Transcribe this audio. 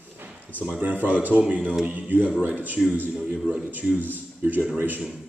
And so my grandfather told me, you know, you have a right to choose, you know, you have a right to choose your generation.